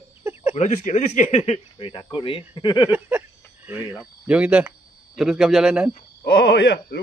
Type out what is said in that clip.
Laju sikit, laju sikit. Weh, takut weh. Weh, Jom kita teruskan perjalanan. Oh ya.